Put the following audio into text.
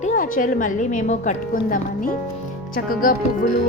ఆ చీరలు మళ్ళీ మేము కట్టుకుందామని చక్కగా పువ్వులు.